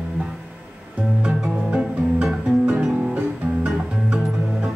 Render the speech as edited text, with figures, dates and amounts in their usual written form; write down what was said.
(no speech)